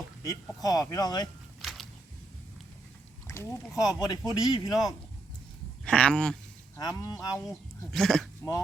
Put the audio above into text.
ติดปลาข่อพี่น้องเอ้ย โอ้ ปลาข่อบ่ได้พอดีพี่น้อง หำ หำเอา ม